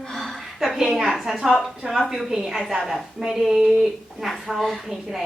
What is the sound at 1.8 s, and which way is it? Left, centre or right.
Speech, right.